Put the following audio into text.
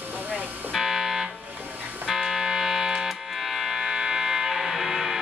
All right.